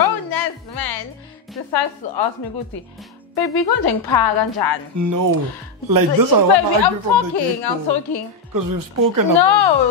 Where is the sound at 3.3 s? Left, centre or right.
Left.